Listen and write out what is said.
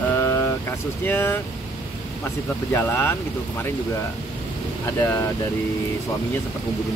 Kasusnya masih tetap berjalan gitu. Kemarin juga ada dari suaminya sempat hubungin.